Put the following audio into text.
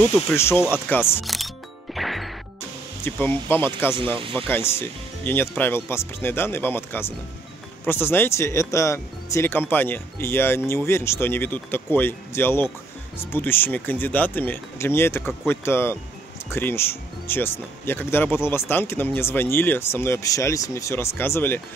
Минуту пришел отказ. Типа, вам отказано в вакансии. Я не отправил паспортные данные, вам отказано. Просто, знаете, это телекомпания, и я не уверен, что они ведут такой диалог с будущими кандидатами. Для меня это какой-то кринж, честно. Я когда работал в Останкино, мне звонили, со мной общались, мне все рассказывали.